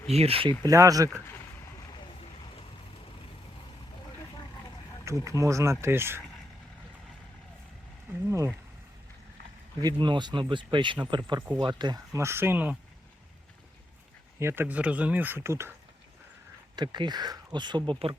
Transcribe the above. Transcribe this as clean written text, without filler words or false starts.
Гірший пляжик. Тут можна теж, ну, відносно безпечно припаркувати машину. Я так зрозумів, що тут таких особо.